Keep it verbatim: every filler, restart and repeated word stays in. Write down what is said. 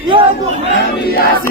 يا محامي.